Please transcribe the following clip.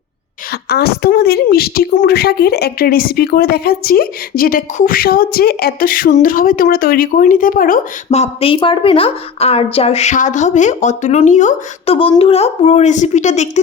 আজ তোমাদের মিষ্টি কুমড়ো শাকের একটা রেসিপি করে দেখাচ্ছি, যেটা খুব সহজে এত সুন্দরভাবে তোমরা তৈরি করে নিতে পারো, ভাবতেই পারবে না, আর যার স্বাদ হবে অতুলনীয়। তো বন্ধুরা, পুরো রেসিপিটা দেখতে।